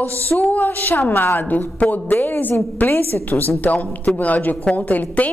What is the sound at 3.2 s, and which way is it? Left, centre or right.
A woman's voice, left.